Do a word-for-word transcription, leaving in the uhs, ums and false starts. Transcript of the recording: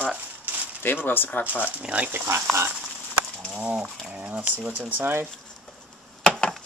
David loves the crock pot. We like the crock pot. Oh, and let's see what's inside.